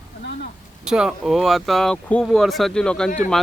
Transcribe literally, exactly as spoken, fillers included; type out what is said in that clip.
अच्छा, हो आता खूब वर्साची लोकांची मागणी.